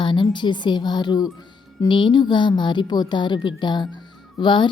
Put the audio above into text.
దానం చేసేవారు నేనుగా మారిపోతారు బిడ్డ. వారి.